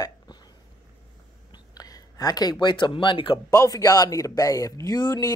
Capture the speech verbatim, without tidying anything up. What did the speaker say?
I can't wait till Monday, 'cause both of y'all need a bath. You need